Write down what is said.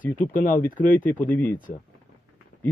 Ютуб канал відкритий, подивіться. І